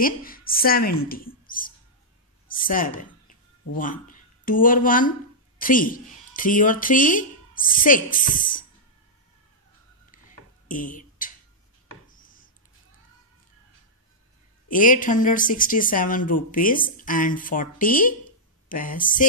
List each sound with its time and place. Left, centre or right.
0.0 s a woman's voice: left
10.7 s a sound: left
14.7 s speech: left